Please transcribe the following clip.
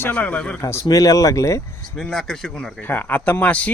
लागलाय बरं. हा, स्मेल यायला लागले. स्मेल आकर्षक होणार काय? हा, आता माशी.